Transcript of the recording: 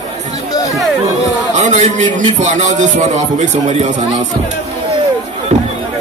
I don't know if me for announce this one or I for make somebody else announce it.